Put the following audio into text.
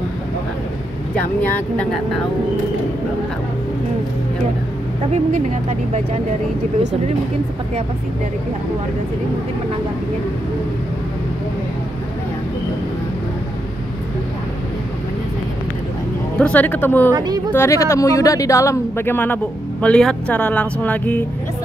Jamnya kita nggak tahu, belum tahu. Ya udah. Tapi mungkin dengan tadi bacaan dari JPU sendiri mungkin seperti apa sih dari pihak keluarga sendiri mungkin menanggapinya? Apa ya? Ya, pokoknya saya minta doanya aja. Terus tadi ketemu Yuda di dalam, bagaimana Bu? Melihat secara langsung lagi?